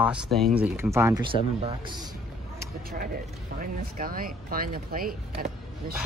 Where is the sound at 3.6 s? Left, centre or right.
Right.